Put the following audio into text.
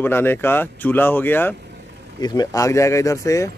बनाने का चूल्हा हो गया, इसमें आग जाएगा इधर से।